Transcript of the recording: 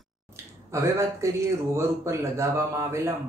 હવે વાત કરીએ રોવર ઉપર લગાવવામાં આવેલા.